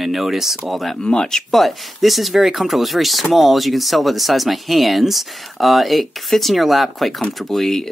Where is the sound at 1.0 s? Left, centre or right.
Left.